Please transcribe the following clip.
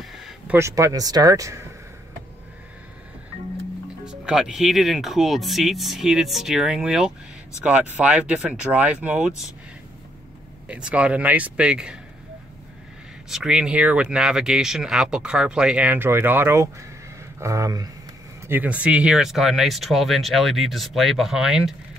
Push button start. It's got heated and cooled seats, heated steering wheel. It's got 5 different drive modes. It's got a nice big screen here with navigation, Apple CarPlay, Android Auto. You can see here it's got a nice 12-inch LED display behind.